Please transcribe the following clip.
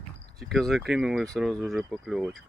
Тільки закинули, сразу вже покльовочка.